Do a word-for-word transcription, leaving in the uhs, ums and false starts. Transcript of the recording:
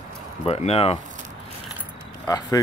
But now, I figured.